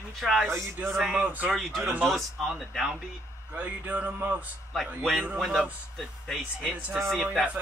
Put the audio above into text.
Can you try Girl, you do the most. saying "Girl, you do the most" on the downbeat? Girl, you do the most. Like when the bass hits to see if that.